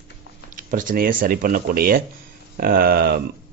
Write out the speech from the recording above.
பிரச்சனையை சரி பண்ணக்கூடிய.